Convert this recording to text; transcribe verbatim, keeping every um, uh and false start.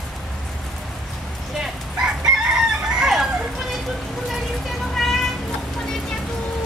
Bien. Alors, vous prenez tout, vous ajustez vos rênes, vous reprenez bien tout.